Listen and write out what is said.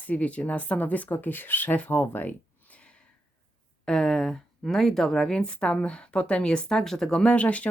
Wiecie, na stanowisko jakiejś szefowej. No i dobra, więc tam potem jest tak, że tego męża ściąga.